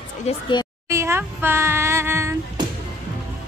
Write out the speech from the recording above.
Just get. We have fun.